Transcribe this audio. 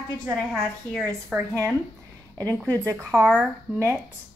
Package that I have here is for him. It includes a car mitt.